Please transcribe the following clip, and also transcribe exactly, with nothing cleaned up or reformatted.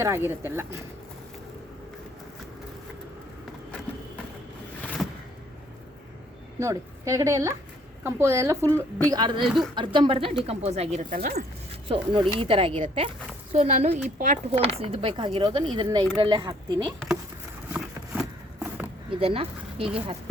ಆಗಿರುತ್ತೆಲ್ಲ. ನೋಡಿ, ಕೆಳಗಡೆ ಎಲ್ಲ ಕಂಪೋ ಎಲ್ಲ ಫುಲ್ ಡಿ ಅರ್ಧ ಇದು ಅರ್ಧಂಬರ್ಧ ಡಿಕಂಪೋಸ್ ಆಗಿರುತ್ತಲ್ವ. ಸೊ ನೋಡಿ, ಈ ಥರ ಆಗಿರುತ್ತೆ. ಸೊ ನಾನು ಈ ಪಾಟ್ ಹೋಲ್ಸ್ ಇದು ಬೇಕಾಗಿರೋದನ್ನು ಇದನ್ನು ಇದರಲ್ಲೇ ಹಾಕ್ತೀನಿ. ಇದನ್ನು ಹೀಗೆ ಹಾಕ್ತೀನಿ.